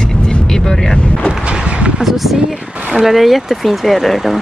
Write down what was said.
I början. Alltså se, eller det är jättefint väder idag.